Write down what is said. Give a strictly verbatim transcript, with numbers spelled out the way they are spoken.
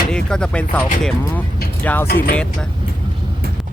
นี่ก็จะเป็นเสาเข็มยาว สี่ เมตรนะ